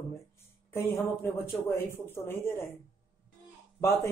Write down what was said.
में। कहीं हम अपने बच्चों को यही फूड तो नहीं दे रहे हैं? बात।